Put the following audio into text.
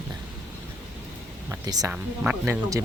นะ มัดที่ 3 มัดหนึ่งจะ